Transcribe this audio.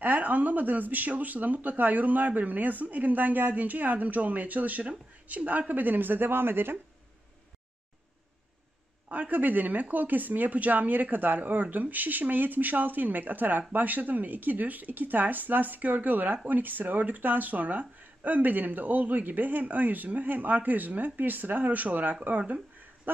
Eğer anlamadığınız bir şey olursa da mutlaka yorumlar bölümüne yazın. Elimden geldiğince yardımcı olmaya çalışırım. Şimdi arka bedenimize devam edelim. Arka bedenimi kol kesimi yapacağım yere kadar ördüm. Şişime 76 ilmek atarak başladım ve 2 düz 2 ters lastik örgü olarak 12 sıra ördükten sonra ön bedenimde olduğu gibi hem ön yüzümü hem arka yüzümü bir sıra haroşa olarak ördüm.